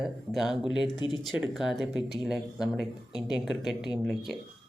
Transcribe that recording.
ഗാംഗുലിയെ തിരിച്ചെടുക്കാതെ പറ്റിയില്ല നമ്മുടെ Indian cricket ടീമിലേക്ക്.